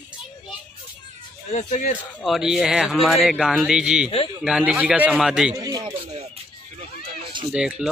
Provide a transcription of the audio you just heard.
और ये है हमारे गांधी जी का समाधि, देख लो।